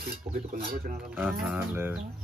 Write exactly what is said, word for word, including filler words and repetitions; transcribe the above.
Un poquito con la brocha nada más. Ajá, leve.